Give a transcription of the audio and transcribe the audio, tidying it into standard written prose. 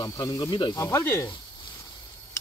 안 파는 겁니다, 이거. 안 팔지?